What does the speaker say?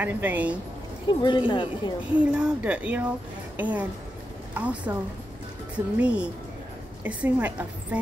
In vain. He really loved him. He loved her, you know. And also, to me, it seemed like a